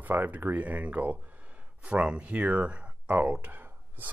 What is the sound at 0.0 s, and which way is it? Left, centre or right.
Speech, right.